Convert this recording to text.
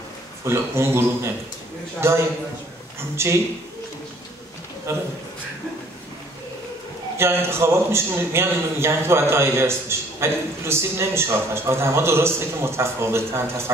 اون گروه نمی‌ده. چی؟ آره. یا انتخابات می‌شه، میان می‌گن که باید diverse بشه، ولی inclusive نمی‌شه آخرش. آدما درسته که متفاوتن.